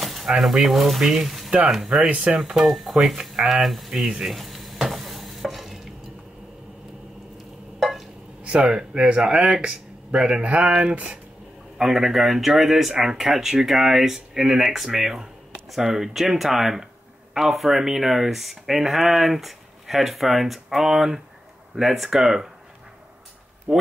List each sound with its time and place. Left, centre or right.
0.0 s a sound: centre
0.4 s speech: centre
2.0 s speech: right
2.3 s speech: centre
4.2 s stir: centre
8.5 s speech: centre
11.8 s speech: centre
23.7 s speech: centre